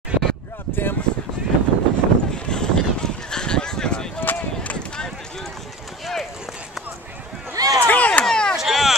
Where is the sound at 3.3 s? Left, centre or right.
Centre.